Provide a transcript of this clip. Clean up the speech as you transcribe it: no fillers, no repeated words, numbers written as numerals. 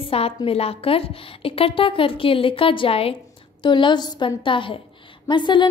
साथ मिलाकर इकट्ठा करके लिखा जाए तो लफ्ज़ बनता है। मसलन।